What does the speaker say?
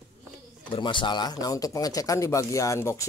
bermasalah. Nah, untuk pengecekan di bagian box.